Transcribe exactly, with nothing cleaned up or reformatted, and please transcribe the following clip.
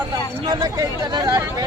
ఉన్నోళ్ళకే ఇస్తలేరు.